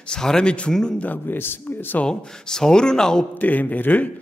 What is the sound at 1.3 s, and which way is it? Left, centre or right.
Speech, left.